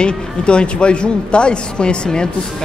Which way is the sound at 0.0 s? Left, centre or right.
Left.